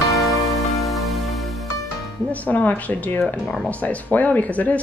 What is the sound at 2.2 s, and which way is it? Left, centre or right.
Speech, left.